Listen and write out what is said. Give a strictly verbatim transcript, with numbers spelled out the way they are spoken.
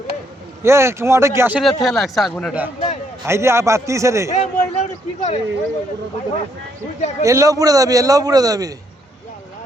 এ তোমার গ্যাসের থেকে লাগছে আগুন এটা। হাই রে, বাড়তিছে রে। এলেও পুড়ে যাবে, এলেও পুড়ে যাবে।